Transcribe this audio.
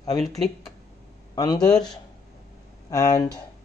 I will click another and